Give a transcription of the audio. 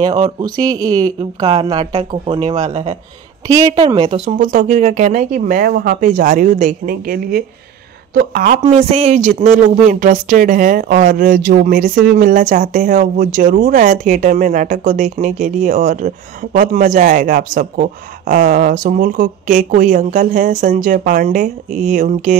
और उसी का नाटक होने वाला है थिएटर में। तो सुम्बुल तौकीर का कहना है कि मैं वहाँ पे जा रही हूँ देखने के लिए। तो आप में से जितने लोग भी इंटरेस्टेड हैं और जो मेरे से भी मिलना चाहते हैं वो ज़रूर आए थिएटर में नाटक को देखने के लिए और बहुत मज़ा आएगा आप सबको। सुम्बुल को के कोई अंकल हैं संजय पांडे, ये उनके।